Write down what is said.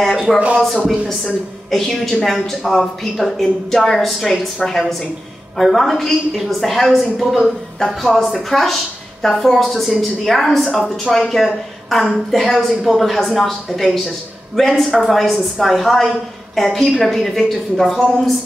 We're also witnessing a huge amount of people in dire straits for housing. Ironically, it was the housing bubble that caused the crash, that forced us into the arms of the Troika, and the housing bubble has not abated. Rents are rising sky high, people are being evicted from their homes.